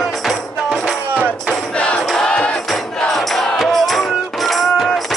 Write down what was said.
जिंदाबाद.